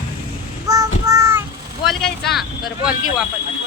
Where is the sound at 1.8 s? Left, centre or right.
Centre.